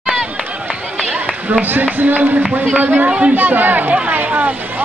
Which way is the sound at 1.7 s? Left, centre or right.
Right.